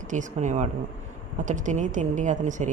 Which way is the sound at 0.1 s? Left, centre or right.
Right.